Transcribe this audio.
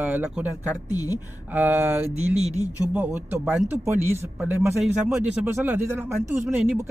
Lakonan Karti ni, Dili ni cuba untuk bantu polis, pada masa yang sama dia serba salah, dia tak nak bantu sebenarnya. Ini bukan.